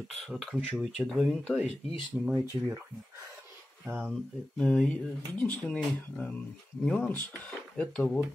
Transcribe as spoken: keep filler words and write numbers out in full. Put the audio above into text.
Откручиваете два винта и, и снимаете верхнюю. Единственный нюанс — это вот.